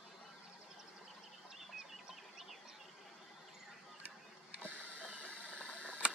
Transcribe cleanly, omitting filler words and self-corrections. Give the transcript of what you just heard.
(no speech)